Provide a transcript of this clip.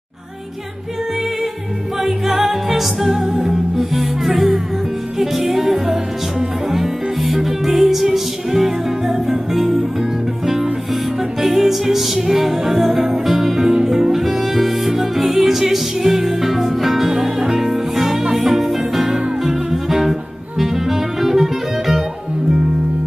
I can't believe what God has done. Proof He gave it what you want. But is she love believe? But is she love? But is she love?